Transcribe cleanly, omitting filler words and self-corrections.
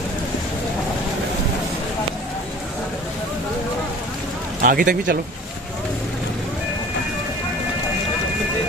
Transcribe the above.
आगे तक भी चलो।